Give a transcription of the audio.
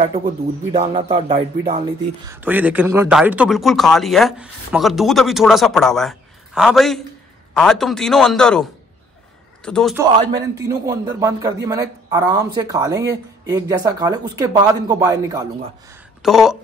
को दूध भी डालना था, डाइट भी डालनी थी। तो ये देखें, इन्होंने डाइट तो बिल्कुल खा ली है, मगर दूध अभी थोड़ा सा पड़ा हुआ है। हाँ भाई, आज तुम तीनों अंदर हो। तो दोस्तों आज मैंने इन तीनों को अंदर बंद कर दिया, मैंने आराम से खा लेंगे, एक जैसा खा लें, उसके बाद इनको बाहर निकालूंगा। तो।